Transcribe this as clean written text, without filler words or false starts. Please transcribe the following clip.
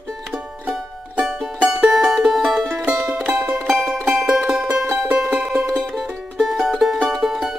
(no speech)